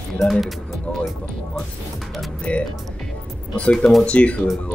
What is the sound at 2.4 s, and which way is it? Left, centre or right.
Speech, left.